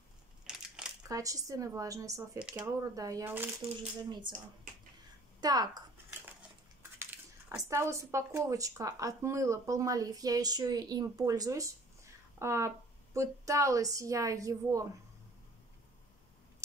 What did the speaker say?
Качественные влажные салфетки. Аура, да, я это уже заметила. Так, осталась упаковочка от мыла Palmolive. Я еще им пользуюсь. Пыталась я его